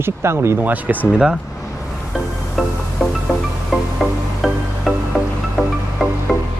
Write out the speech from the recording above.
식당으로 이동하시겠습니다.